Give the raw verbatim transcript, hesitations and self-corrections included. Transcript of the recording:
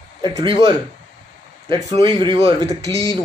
That river, that flowing river with a clean.